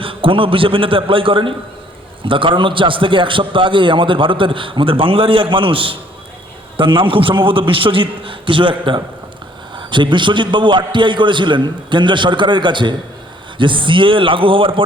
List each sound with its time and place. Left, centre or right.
0.0 s a man's voice: right
13.6 s a man's voice: right